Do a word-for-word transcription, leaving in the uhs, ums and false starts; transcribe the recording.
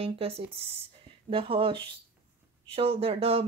Because it's the whole shoulder, the